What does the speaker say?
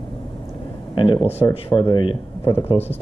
And it will search for the closest